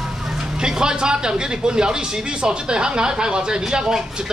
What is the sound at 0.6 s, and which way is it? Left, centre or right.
Speech, centre.